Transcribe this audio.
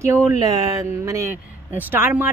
কেউ মানে স্টার।